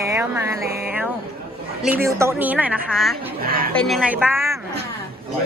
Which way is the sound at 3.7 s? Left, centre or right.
Centre.